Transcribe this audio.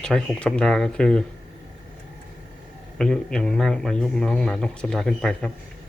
ใช้ 6 สัปดาห์ก็คือ อายุอย่างมากอายุน้องหมาต้อง6สัปดาห์ขึ้นไปครับ